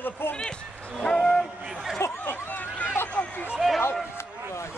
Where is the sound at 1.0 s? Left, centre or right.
Centre.